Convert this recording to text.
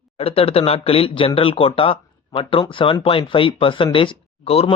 அடுத்தடுத்த நாட்களில் general quota மற்றும் 7.5% கவர்மெண்ட்.